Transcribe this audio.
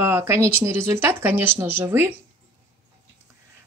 Конечный результат, конечно же, вы.